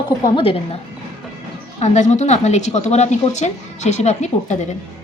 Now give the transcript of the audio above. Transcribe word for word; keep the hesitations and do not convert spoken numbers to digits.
খুব কমও দেবেন না। আন্দাজ মতন আপনার লেচি কত বড় আপনি করছেন সেই হিসেবে আপনি পুরটা দেবেন।